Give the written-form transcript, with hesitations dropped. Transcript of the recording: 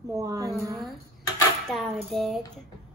Moana started.